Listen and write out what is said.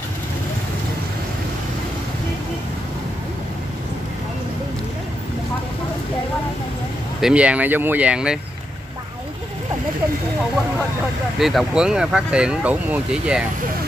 Tiệm vàng này vô mua vàng đi. Đi tập quấn phát tiền cũng đủ mua chỉ vàng.